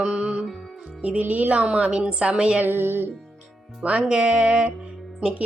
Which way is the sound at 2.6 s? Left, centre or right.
Right.